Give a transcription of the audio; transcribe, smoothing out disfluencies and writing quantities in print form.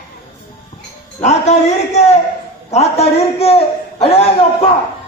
நாக்காளி இருக்கு, காத்தாடி இருக்கு. அடேங்க அப்பா.